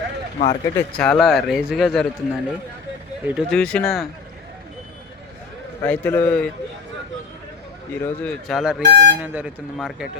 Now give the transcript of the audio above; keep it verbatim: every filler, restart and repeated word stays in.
Market చాలా రేజుగా జరుగుతుందండి. ఎటు చూసినా రైతులు ఈరోజు చాలా రేజుగానే జరుగుతుంది మార్కెట్.